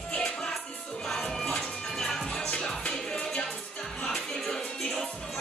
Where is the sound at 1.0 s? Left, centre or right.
Centre.